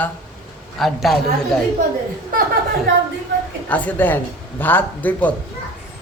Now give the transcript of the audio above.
আর ডাইল, ওই যে ডাইল। আজকে দেখেন ভাত দুই পদ।